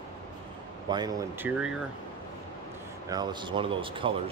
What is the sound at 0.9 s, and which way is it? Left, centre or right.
Speech, centre.